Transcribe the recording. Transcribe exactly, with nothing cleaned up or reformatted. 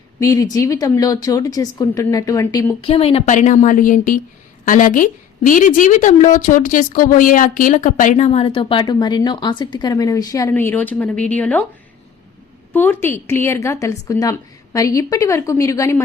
వీరి జీవితంలో చోటు చేసుకుంటున్నటువంటి ముఖ్యమైన పరిణామాలు ఏంటి, అలాగే వీరి జీవితంలో చోటు చేసుకోబోయే ఆ కీలక పరిణామాలతో పాటు మరెన్నో ఆసక్తికరమైన విషయాలను ఈరోజు మన వీడియోలో పూర్తి క్లియర్గా తెలుసుకుందాం. మరి ఇప్పటి వరకు మీరు కానీ.